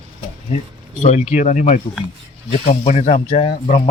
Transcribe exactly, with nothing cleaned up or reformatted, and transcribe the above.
हे soil care आणि मायक्रोकिंग जे कंपनीचं आमच्या ब्रह्मा.